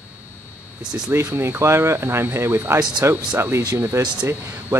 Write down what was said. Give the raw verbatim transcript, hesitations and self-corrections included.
This is Lee from The Inquirer, and I'm here with Isotopes at Leeds University, where